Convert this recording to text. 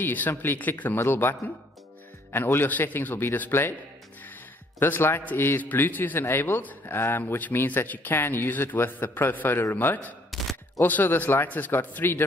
You simply click the middle button and all your settings will be displayed. This light is Bluetooth enabled, which means that you can use it with the Profoto remote. Also, this light has got three